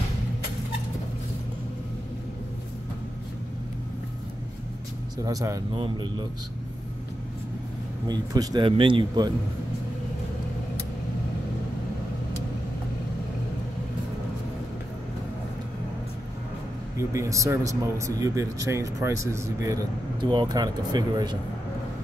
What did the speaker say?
So that's how it normally looks when you push that menu button. You'll be in service mode, so you'll be able to change prices, you'll be able to do all kind of configuration.